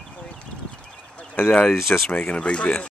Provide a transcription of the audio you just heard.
And he's just making a big deal.